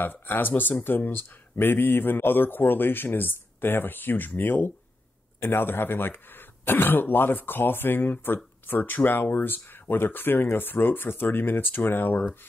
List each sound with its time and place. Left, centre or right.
0.0 s speech: left